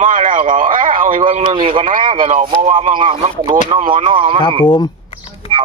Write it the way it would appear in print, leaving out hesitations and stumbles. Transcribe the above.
มาแล้วก็เอ้อเอาให้เบิ่งนู่นนี่ก็นะก็ดอกบ่ว่ามันกระโดดเนาะหมอเนาะมัน ครับผม